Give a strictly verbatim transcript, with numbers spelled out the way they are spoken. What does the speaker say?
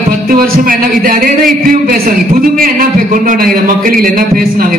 பத்து வருஷமா என்ன இது அதே தான் இப்பயும் பேசுறாங்க. புதுமையா என்ன கொண்டு வந்தாங்க, இதை மக்கள் என்ன பேசுனாங்க.